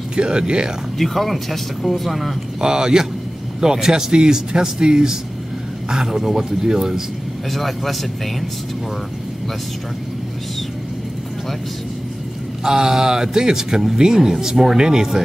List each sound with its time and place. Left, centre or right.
0.1 s speech: right
0.9 s speech: centre
2.6 s speech: centre
7.5 s speech: centre
12.6 s speech: centre